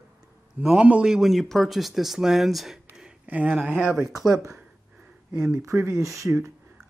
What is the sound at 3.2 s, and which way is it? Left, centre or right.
Speech, right.